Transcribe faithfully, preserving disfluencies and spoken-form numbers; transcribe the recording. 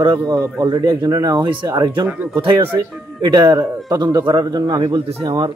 Already একজনের নেওয়া হয়েছে, আরেকজন কোথায় আছে এটার তদন্ত করার জন্য আমি বলতেছি আমার।